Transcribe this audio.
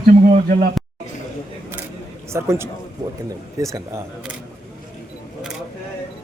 పశ్చిమ గోదావరి జిల్లా. సార్, కొంచెం కింద ఫేస్ కండి.